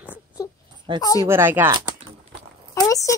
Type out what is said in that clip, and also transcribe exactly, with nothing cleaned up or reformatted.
Let's see what I got. I wish you